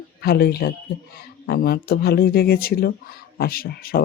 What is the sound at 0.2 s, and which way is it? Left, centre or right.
Speech, left.